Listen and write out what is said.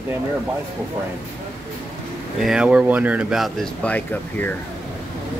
Damn near a bicycle frame. Yeah, we're wondering about this bike up here.